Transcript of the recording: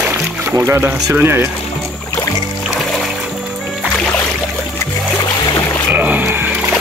Semoga ada hasilnya ya.